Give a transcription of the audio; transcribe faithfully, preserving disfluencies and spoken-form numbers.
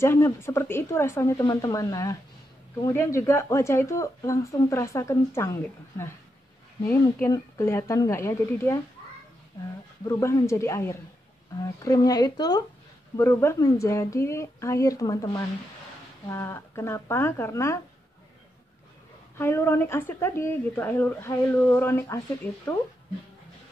Nah, seperti itu rasanya teman-teman. Nah, kemudian juga wajah itu langsung terasa kencang gitu. Nah, ini mungkin kelihatan nggak ya? Jadi dia uh, berubah menjadi air. Uh, krimnya itu berubah menjadi air teman-teman. Nah, kenapa? Karena hyaluronic acid tadi gitu. Hyaluronic acid itu